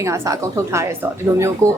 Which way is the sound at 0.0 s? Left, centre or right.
Centre.